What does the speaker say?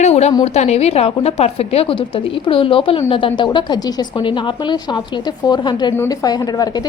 ఇక్కడ కూడా ముడత అనేవి రాకుండా పర్ఫెక్ట్గా కుదురుతుంది. ఇప్పుడు లోపల ఉన్నదంతా కూడా కట్ చేసేసుకోండి. నార్మల్గా షాప్స్లో అయితే 400 నుండి 500 వరకు అయితే.